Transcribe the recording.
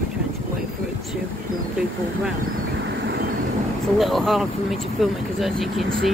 Trying to wait for it to bring people round. It's a little hard for me to film it because, as you can see,